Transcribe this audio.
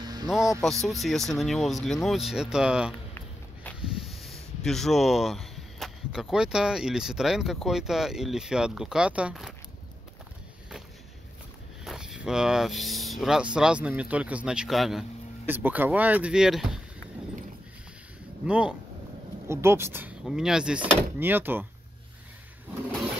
Но, по сути, если на него взглянуть, это Peugeot какой-то, или Citroën какой-то, или Fiat Ducato. С разными только значками. Здесь боковая дверь. Ну, удобств у меня здесь нету.